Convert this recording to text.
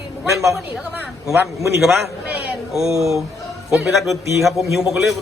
แม่นบ่ มื้อนี้แล้วก็มา มื้อวานมื้อนี้ก็มา แมน โอ้ผมเป็นนักดนตรีครับผมหิวผมก็เลย